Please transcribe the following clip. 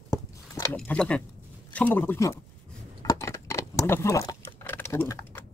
자식한테 천복을 받고 싶으면 먼저 스스로가 복을.